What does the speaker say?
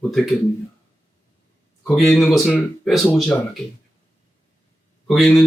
못했겠느냐? 거기에 있는 것을 뺏어오지 않았겠느냐? 거기에 있는